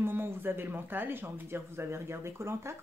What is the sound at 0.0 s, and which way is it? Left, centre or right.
Speech, right.